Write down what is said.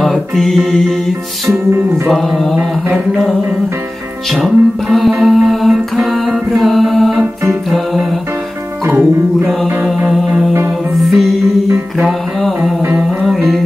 Ati Suvarna Champaka Praptita Gaura Vigraha.